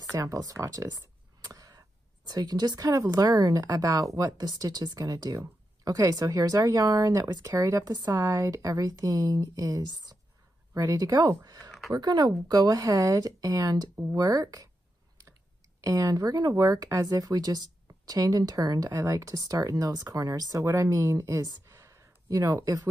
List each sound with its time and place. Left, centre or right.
0.1 s speech: right
10.7 s speech: right
15.8 s speech: right
21.6 s a sound: right
22.6 s speech: right